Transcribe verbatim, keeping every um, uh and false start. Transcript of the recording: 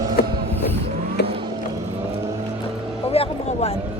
Uwi ako mga one.